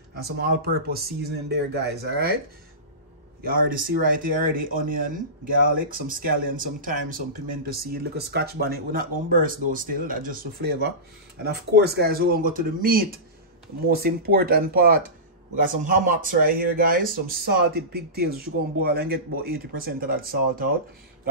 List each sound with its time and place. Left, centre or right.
0.2 s speech: right
3.4 s speech: right